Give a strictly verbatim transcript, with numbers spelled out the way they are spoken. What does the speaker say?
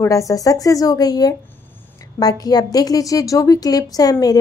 थोड़ा सा सक्सेस हो गई है। बाकी आप देख लीजिए जो भी क्लिप्स हैं मेरे।